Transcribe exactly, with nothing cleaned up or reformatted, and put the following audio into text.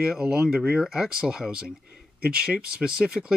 Along the rear axle housing. It's shaped specifically.